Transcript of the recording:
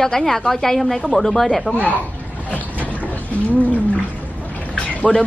Cho cả nhà coi Chay hôm nay có bộ đồ bơi đẹp không nè. Bộ đồ.